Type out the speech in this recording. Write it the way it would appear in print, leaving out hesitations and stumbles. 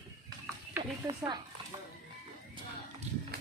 Dito sa.